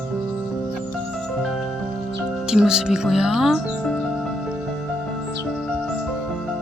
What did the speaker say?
뒷모습이고요.